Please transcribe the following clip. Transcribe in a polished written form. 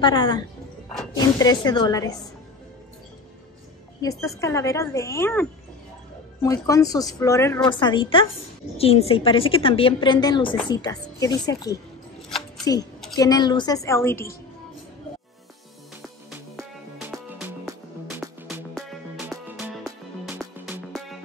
Parada en $13. Y estas calaveras, vean, muy con sus flores rosaditas, 15. Y parece que también prenden lucecitas. ¿Qué dice aquí? Sí, tienen luces LED.